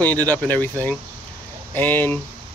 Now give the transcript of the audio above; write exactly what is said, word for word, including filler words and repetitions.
Cleaned it up and everything. And